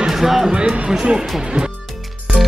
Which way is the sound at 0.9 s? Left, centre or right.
Right.